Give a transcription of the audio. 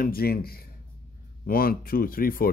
Jeans, 1, 2, 3, 4.